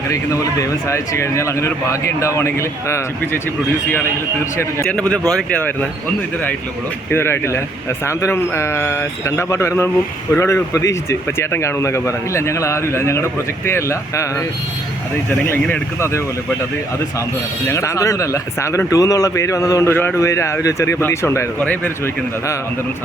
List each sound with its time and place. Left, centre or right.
0.1 s speech: left
4.9 s speech: centre
7.1 s speech: left
17.7 s speech: left
19.9 s speech: left
20.1 s speech: left
21.6 s speech: left